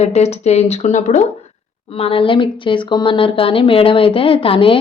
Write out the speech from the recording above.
Test చేయించుకున్నప్పుడు మనల్ని mix చేసుకోమన్నారు, కానీ madam అయితే తనే.